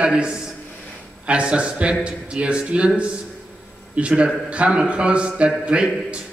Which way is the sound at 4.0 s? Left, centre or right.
Centre.